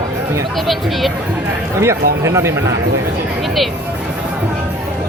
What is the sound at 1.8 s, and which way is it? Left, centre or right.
Speech, right.